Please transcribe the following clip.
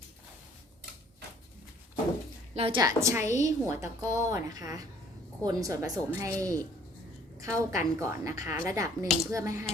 เราจะใช้หัวตะกร้อนะคะ คนส่วนผสมให้ เข้ากันก่อนนะคะ ระดับหนึ่งเพื่อไม่ให้